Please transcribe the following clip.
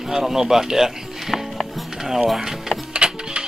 I don't know about that.